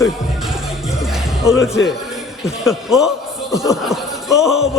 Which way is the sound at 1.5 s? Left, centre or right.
Centre.